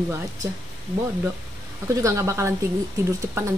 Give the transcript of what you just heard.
Aja, bodoh. Aku juga nggak bakalan tidur cepat nanti.